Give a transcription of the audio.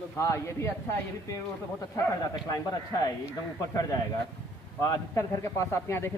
हाँ, ये भी अच्छा है, ये भी पेड़ वेड़ पे बहुत अच्छा चढ़ जाता है, क्लाइंबर अच्छा है, ये एकदम ऊपर चढ़ जाएगा। और अधिकतर घर के पास आप यहाँ देख।